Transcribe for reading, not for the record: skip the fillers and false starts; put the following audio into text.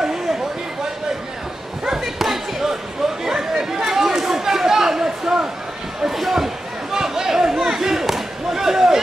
Courtney, right leg now. Perfect punches. Good. Go again. Perfect punches. Get that next time. It's coming. Come on, left. Hey, 1, 2, 1, 2.